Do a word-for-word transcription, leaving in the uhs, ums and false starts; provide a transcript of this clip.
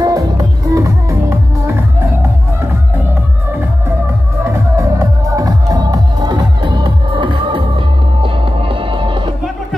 (no speech)